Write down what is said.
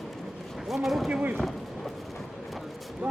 Рома, руки выше.